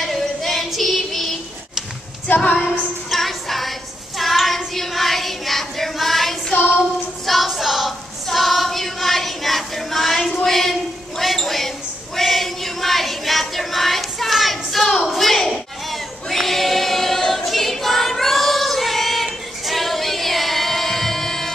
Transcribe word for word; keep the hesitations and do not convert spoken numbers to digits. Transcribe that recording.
Better than T V. Times, times, times, times, you mighty mastermind. Solve, solve, solve, solve, you mighty masterminds. Win, win, win, win, you mighty masterminds. Time, solve, win. And we'll keep on rolling till the end.